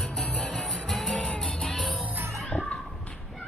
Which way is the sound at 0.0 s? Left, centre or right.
Left.